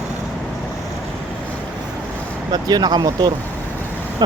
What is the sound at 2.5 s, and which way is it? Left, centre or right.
Speech, right.